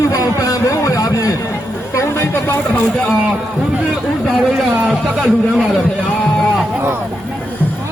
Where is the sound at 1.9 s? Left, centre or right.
Left.